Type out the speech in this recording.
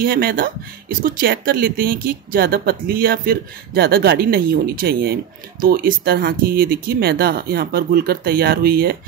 है मैदा। इसको चेक कर लेते हैं कि ज़्यादा पतली या फिर ज़्यादा गाढ़ी नहीं होनी चाहिए। तो इस तरह की ये देखिए मैदा यहाँ पर घुलकर तैयार हुई है।